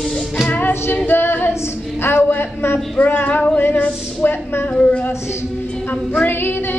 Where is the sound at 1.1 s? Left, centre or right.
Left.